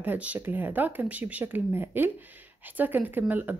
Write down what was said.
بهذا الشكل هذا، كنمشي بشكل مائل حتى كنكمل.